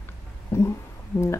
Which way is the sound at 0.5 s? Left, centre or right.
Left.